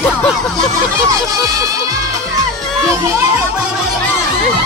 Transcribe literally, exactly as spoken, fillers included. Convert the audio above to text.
G G.